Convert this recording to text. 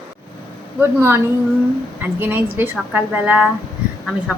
Good morning. আজকে next day সকালবেলা আমি।